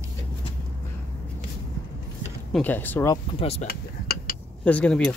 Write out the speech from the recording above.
Okay, so we're all compressed back there. This is going to be a